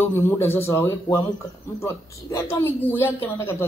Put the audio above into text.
Ni muda sasa wa wewe kuamka. Mtu akileta miguu yake anataka.